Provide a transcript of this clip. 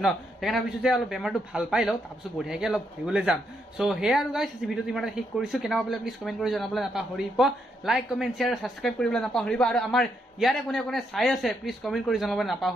ন। সেইকাৰণে ভাবিছোঁ যে অলপ বেমাৰটো ভাল পাই লওঁ, তাৰপিছত বঢ়িয়াকৈ অলপ ঘূৰিবলৈ যাম। চ' সেয়া আৰু গাইছ, আজি ভিডিঅ'টো ইমানতে শেষ কৰিছোঁ। কেনেকুৱা পালে প্লিজ কমেণ্ট কৰি জনাবলৈ নাপাহৰিব, like, comment, share, subscribe কৰিবলৈ নাপাহৰিব। আৰু আমাৰ ইয়াৰে কোনে কোনে চাই আছে, প্লিজ কমেণ্ট কৰি জনাব নাপাহৰিব।